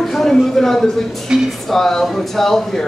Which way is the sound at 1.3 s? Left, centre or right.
Centre.